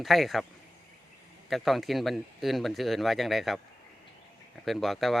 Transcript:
ไทยครับ จากท้องถิ่นบันอื่นบันสิเอิ้นว่าจังไดครับ เพิ่นบอกแต่ว่า